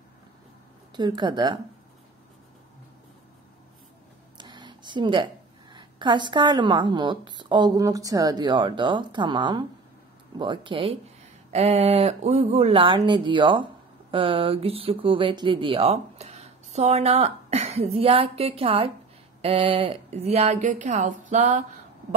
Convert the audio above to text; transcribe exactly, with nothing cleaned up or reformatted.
Türk adı. Şimdi Kaşgarlı Mahmut olgunluk çağı diyordu. Tamam. Bu okey. Ee, Uygurlar ne diyor? Ee, güçlü kuvvetli diyor. Sonra Ziya Gökalp, e, Ziya Gökalp'la